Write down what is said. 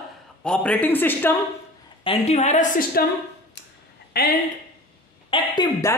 operating system, antivirus system and Active